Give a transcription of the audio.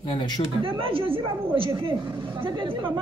Elle est chaude. Demain, Jésus va vous rejeter. Je te dis, maman.